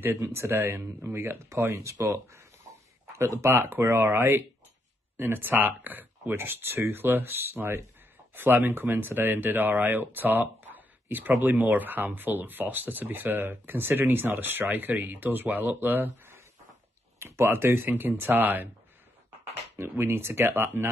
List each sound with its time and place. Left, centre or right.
0.0 s speech: right
1.8 s speech: right
17.2 s speech: right
19.8 s speech: right